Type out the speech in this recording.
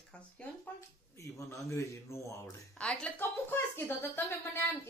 ખાસ કયો ને પણ. ઈ મને અંગ્રેજી નો આવડે. આ એટલે તો મુખવાસ કીધો તો તમે મને આમ.